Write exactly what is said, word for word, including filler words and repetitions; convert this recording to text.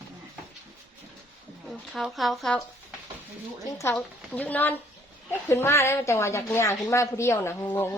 เขาเขาเขา กินเขาวยุนอน ขึ้นมาแล้วจังหวะอยากย่างขึ้นมาผู้เดียวนะงง